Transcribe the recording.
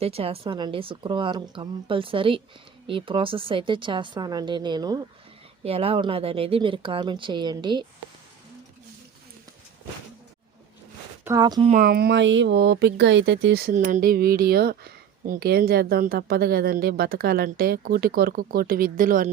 చేస్తానండి. శుక్రవారం కంపల్సరీ ఈ ప్రాసెస్ అయితే చేస్తానండి నేను. ఎలా ఉన్నది అనేది మీరు కామెంట్ చేయండి. పాపం మా అమ్మాయి ఓపిగ్గా అయితే తీసిందండి వీడియో. ఇంకేం చేద్దాం, తప్పదు కదండి బతకాలంటే. కూటి కొరకు కోటి విద్యలు.